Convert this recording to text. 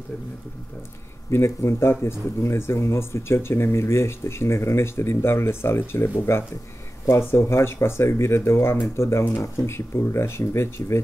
Binecuvântat. Binecuvântat este Dumnezeul nostru, Cel ce ne miluiește și ne hrănește din darurile sale cele bogate, cu al său har și cu a sa iubire de oameni, totdeauna, acum și pururea și în vecii vecilor.